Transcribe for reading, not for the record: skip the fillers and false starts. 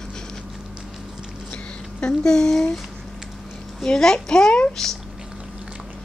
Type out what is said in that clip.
Thunder. You like pears?